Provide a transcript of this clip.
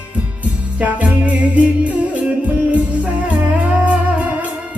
จะมีหญิงอื่นหมื่นแสน